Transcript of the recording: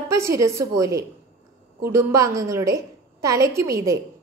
സർപ്പശിരസ്സുപോലെ കുടുംബാംഗങ്ങളുടെ തലയ്ക്കുമീതെ.